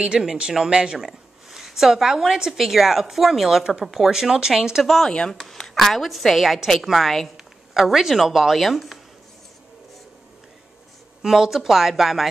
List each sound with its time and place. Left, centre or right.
0.2 s speech: centre
0.9 s a woman's voice: centre
3.9 s speech: centre
4.8 s a woman's voice: centre
11.2 s speech: centre